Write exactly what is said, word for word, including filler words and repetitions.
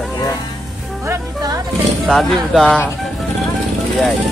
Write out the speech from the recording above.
Ya. Tadi udah, iya, iya.